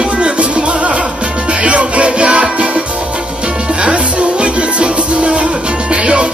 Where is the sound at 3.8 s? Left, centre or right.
Right.